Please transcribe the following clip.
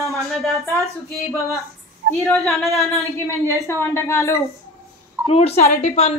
అన్నదాత సుఖీ భవ. ఈరోజు అన్నదానానికి మేము చేసిన వంటకాలు ఫ్రూట్స్, అరటి పండ్లు.